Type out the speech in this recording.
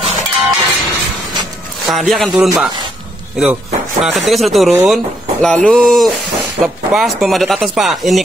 Nah, dia akan turun Pak. Itu. Nah, ketika sudah turun, lalu lepas pemadat atas Pak. Ini.